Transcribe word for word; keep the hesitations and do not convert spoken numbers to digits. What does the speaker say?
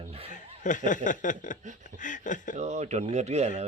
โอ้จนเงือดเงื่อแล้ว